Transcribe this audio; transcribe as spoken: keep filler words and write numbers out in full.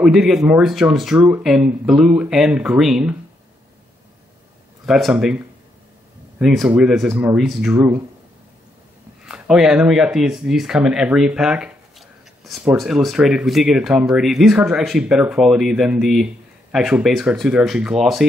We did get Maurice Jones-Drew in blue and green. That's something. I think it's so weird that it says Maurice Drew. Oh yeah, and then we got these. These come in every pack. Sports Illustrated. We did get a Tom Brady. These cards are actually better quality than the actual base cards too. They're actually glossy.